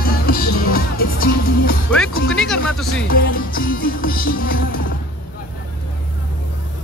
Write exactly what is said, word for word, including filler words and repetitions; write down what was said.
ओए कुक नहीं करना तुसी।